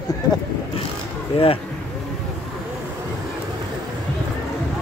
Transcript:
Yeah.